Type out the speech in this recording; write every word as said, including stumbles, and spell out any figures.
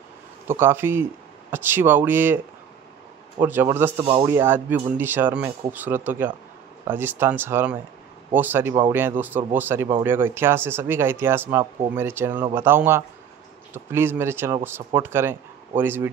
तो काफ़ी अच्छी बावड़ी है और ज़बरदस्त बावड़ी है आज भी बूंदी शहर में, खूबसूरत तो क्या राजस्थान शहर में बहुत सारी बावड़ियाँ हैं दोस्तों, और बहुत सारी बावड़ियों का इतिहास है। सभी का इतिहास मैं आपको मेरे चैनल में बताऊंगा, तो प्लीज़ मेरे चैनल को सपोर्ट करें और इस वीडियो।